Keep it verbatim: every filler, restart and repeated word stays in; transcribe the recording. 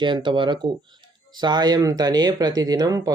వరకు. సాయం తనే ప్రతిదినం.